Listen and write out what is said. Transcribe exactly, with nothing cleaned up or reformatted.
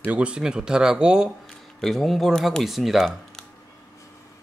요걸 쓰면 좋다라고 여기서 홍보를 하고 있습니다.